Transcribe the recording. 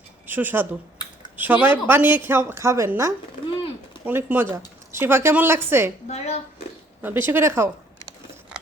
সুস্বাদু। সবাই বানিয়ে খাবেন না, অনেক মজা। শিফা, কেমন লাগছে? ভালো। বেশি করে খাও।